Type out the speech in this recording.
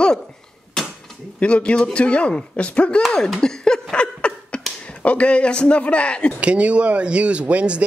Look. You look too young. That's pretty good. Okay, that's enough of that. Can you use Wednesday?